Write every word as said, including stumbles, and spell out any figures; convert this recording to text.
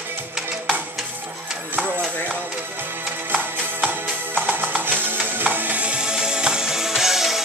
I didn't realize I had all those.